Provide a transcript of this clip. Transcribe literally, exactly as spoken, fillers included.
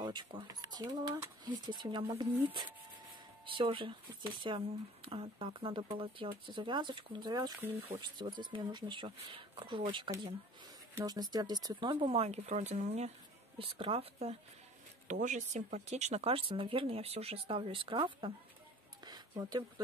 Палочку сделала. Здесь у меня магнит. Все же здесь а, так, надо было делать завязочку, но завязочку мне не хочется. Вот здесь мне нужно еще кружочек один. Нужно сделать из цветной бумаги вроде, но мне из крафта тоже симпатично. Кажется, наверное, я все же ставлю из крафта. Вот, и буду.